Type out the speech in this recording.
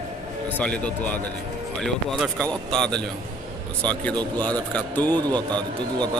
Pessoal ali do outro lado ali. Ali o outro lado vai ficar lotado ali, ó. O pessoal aqui do outro lado vai ficar tudo lotado, tudo lotado.